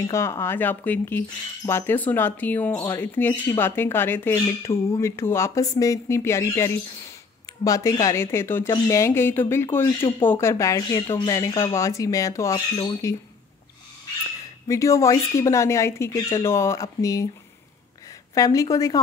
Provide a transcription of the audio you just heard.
कहा आज आपको इनकी बातें सुनाती हूँ और इतनी अच्छी बातें कर रहे थे, मिट्ठू मिट्ठू आपस में इतनी प्यारी प्यारी बातें कर रहे थे। तो जब मैं गई तो बिल्कुल चुप होकर बैठ गए। तो मैंने कहा वाह जी, मैं तो आप लोगों की वीडियो वॉइस की बनाने आई थी कि चलो अपनी फैमिली को दिखा।